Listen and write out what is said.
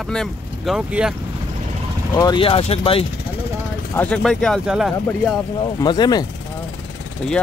अपने गांव किया। और ये आशिक भाई, आशिक भाई क्या हाल चाल है? बढ़िया, आप सुनाओ। मजे में? हाँ। तो ये।